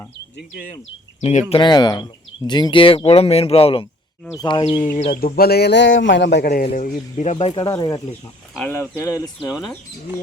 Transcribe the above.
Zinc ఏం? నేను చెప్తున్నా కదా, జింక్ వేయకపోవడం మెయిన్ ప్రాబ్లం. నువ్వు ఈడ దుబ్బలు వేయలే, మైనం బై కాడ వేయలే, ఈ బీరబ్బాయి కాడ రేగట్లు వేసిన. వాళ్ళ తేడా తెలుస్తుంది ఏమన్నా?